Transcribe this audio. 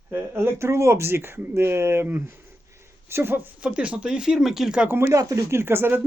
Електролобзик. Все фактично тої фірми, кілька акумуляторів, кілька зарядних.